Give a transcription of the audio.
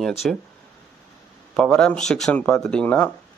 பண்ணியாச்சு. Power amp section பார்த்துட்டிங்கன்னா.